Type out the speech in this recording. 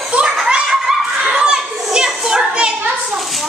Forfeit! Come on! Yeah, forfeit!